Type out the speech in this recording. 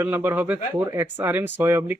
number হবে 4XRM 6/